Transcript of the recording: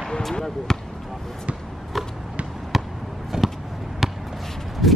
Backboard.